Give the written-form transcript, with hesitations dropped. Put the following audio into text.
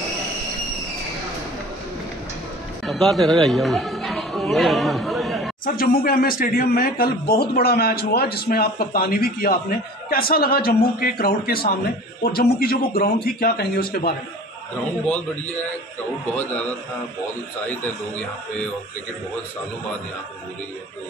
अद्धा तेरा गै आई गेआ हून। सर, जम्मू के एमए स्टेडियम में कल बहुत बड़ा मैच हुआ जिसमें आप कप्तानी भी किया आपने, कैसा लगा जम्मू के क्राउड के सामने और जम्मू की जो वो ग्राउंड थी, क्या कहेंगे उसके बारे में? ग्राउंड बहुत बढ़िया है, क्राउड बहुत ज़्यादा था, बहुत उत्साहित है लोग यहाँ पे और क्रिकेट बहुत सालों बाद यहाँ पे हो रही है, तो।